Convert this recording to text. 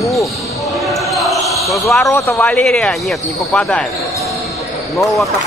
С разворота Валерия. Нет, не попадает. Но вот.